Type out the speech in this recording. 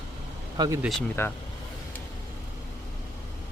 확인되십니다.